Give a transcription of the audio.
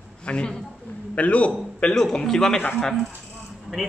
อันนี้เป็นรูปผมคิดว่าไม่ขัดครับ อันนี้